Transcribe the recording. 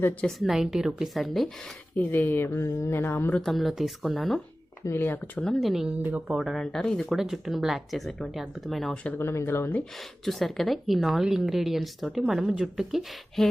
ఇది వచ్చేసి 90 రూపీస్ అండి. ఇది నేను అమృతంలో తీసుకున్నాను. నీలియాకు చూర్ణం, దీన్ని ఇండిగో పౌడర్ అంటారు. ఇది కూడా జుట్టును బ్లాక్ చేసేటువంటి అద్భుతమైన ఔషధ గుణం ఇందులో ఉంది. చూసారు కదా, ఈ 4 ఇంగ్రీడియంట్స్ తోటి మనము జుట్టుకి హెయిర్